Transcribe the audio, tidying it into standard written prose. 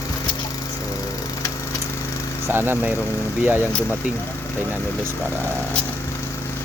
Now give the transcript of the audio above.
So sana mayroong biyayang dumating kay Nanay Luz para.